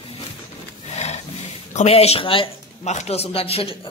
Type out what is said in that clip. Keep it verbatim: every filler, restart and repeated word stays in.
Komm her, ich schrei, mach das und dann schütt.